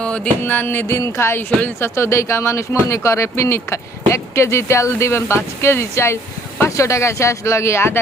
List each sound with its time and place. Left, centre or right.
0.0 s speech: centre
2.0 s speech: left